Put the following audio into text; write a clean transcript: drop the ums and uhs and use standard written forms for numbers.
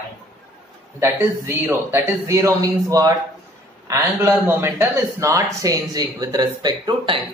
That is 0. That is 0 means what? Angular momentum is not changing with respect to time.